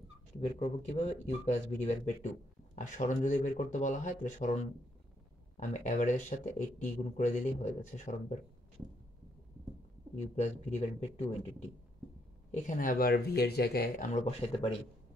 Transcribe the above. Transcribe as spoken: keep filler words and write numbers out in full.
বের করবো কীভাবে? U plus V divide by two. আর সরণ যদি বের করতে বলা হয়, তাহলে সরণ আমি অ্যাভারেজের সাথে এই টি গুণ করে দিলেই হয়ে যাচ্ছে সরণ বের, U plus V divide by two into t. এখানে আবার ভি এর জায়গায় আমরা বসাইতে পারি।